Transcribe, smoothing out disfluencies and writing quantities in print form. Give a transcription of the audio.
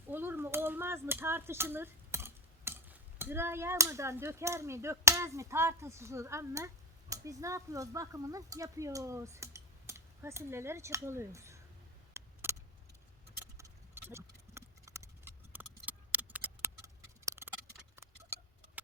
Olur mu olmaz mı tartışılır. Gıra yağmadan döker mi dökmez mi tartışılır ama biz ne yapıyoruz? Bakımını yapıyoruz. Fasulyeleri çapalıyoruz.